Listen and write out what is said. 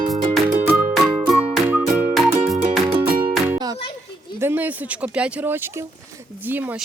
Так, Денисочко 5 рочків, Діма.